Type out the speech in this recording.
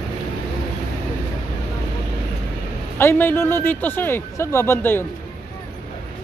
Ay, may Lulu dito, sir eh. Saan ba banda yun?